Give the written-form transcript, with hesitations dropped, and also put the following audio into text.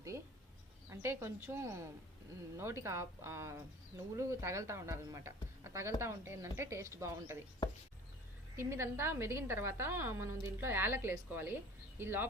అంటే కొంచెం నోటికి నువ్వులు తగలుతూ ఉండాలన్నమాట. ఆ తగలుతూ ఉంటే ఏంటంటే టేస్ట్ బాగుంటుంది. తిమ్మిరంతా మెదిగిన తర్వాత మనం దీంట్లో యాలకులు వేసుకోవాలి. ఈ లోపల.